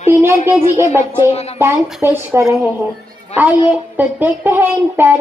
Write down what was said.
Senior KG के बच्चे dance पेश कर रहे हैं। आइए तो देखते हैं इन प्यारे।